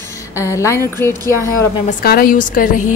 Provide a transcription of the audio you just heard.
Liner create किया है और अब मैं मस्कारा यूज़ कर रही।